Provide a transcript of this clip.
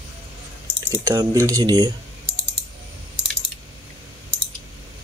Kita ambil di sini ya.